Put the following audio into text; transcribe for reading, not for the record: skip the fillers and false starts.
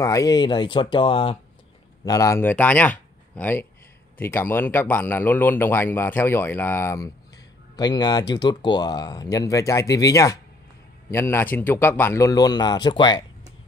Ấy là xuất cho là người ta nhá. Đấy. Thì cảm ơn các bạn là luôn luôn đồng hành và theo dõi là kênh YouTube của Nhân Ve Chai TV nhá. Nhân là xin chúc các bạn luôn luôn là sức khỏe.